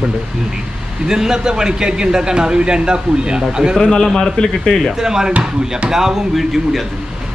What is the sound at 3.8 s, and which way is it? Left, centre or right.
A man's voice, centre.